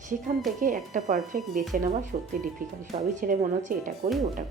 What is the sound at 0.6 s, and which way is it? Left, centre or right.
A woman's voice, right.